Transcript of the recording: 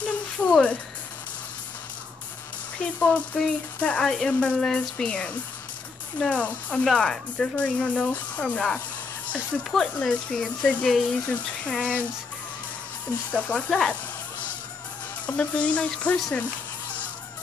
Number 4. People think that I am a lesbian. No, I'm not. Just letting you know, I'm not. I support lesbians and gays and trans and stuff like that. I'm a very nice person.